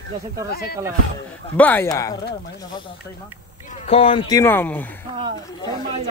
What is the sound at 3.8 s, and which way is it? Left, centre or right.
Speech, centre.